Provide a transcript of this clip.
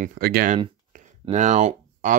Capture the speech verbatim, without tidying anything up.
Again. Now,